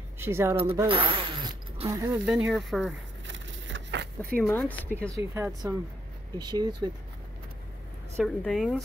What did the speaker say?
She's out on the boat. I haven't been here for a few months because we've had some issues with certain things.